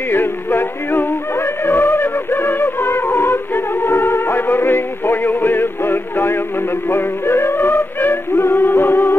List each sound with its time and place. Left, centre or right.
0.1 s music: left